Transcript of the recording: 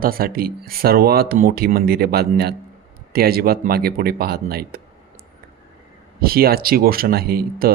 साठी सर्वात मोठी मंदिरे बांधण्यात ते अजिबात मागे पुढे पाहत नाहीत. ही आजची गोष्ट नाही तर.